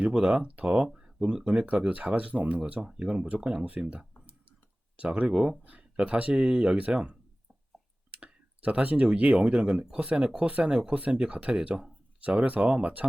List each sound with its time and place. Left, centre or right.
0.1 s speech: centre
0.9 s a sound: centre
1.9 s speech: right
5.3 s speech: centre